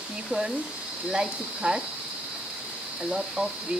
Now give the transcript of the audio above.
People like to cut a lot of